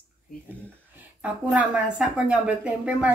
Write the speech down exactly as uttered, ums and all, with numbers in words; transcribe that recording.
Aku ora masak kok nyambel tempe.